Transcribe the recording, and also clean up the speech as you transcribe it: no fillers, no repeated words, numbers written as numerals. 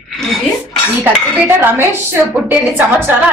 ఇది ఈ కత్తిపీట రమేష్ పుట్టిన సంవత్సరాలు.